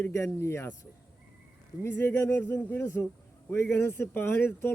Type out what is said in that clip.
জ্ঞান নিয়ে আসো। তুমি যে জ্ঞান অর্জন করেছো ওই জ্ঞান হচ্ছে পাহাড়ের তল।